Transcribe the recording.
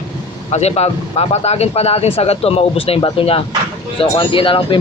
Kasi pag papatagin pa natin sagad to, maubos na yung bato niya. So konti na lang po yung